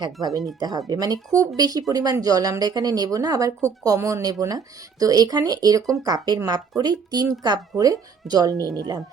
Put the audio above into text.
ঠিকঠাকভাবে নিতে হবে, মানে খুব বেশি পরিমাণ জল আমরা এখানে নেব না, আবার খুব কমও নেব না। তো এখানে এরকম কাপের মাপ করেই 3 কাপ ভরে জল নিয়ে নিলাম।